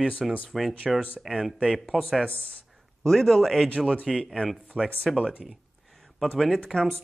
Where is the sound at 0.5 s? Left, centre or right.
Centre.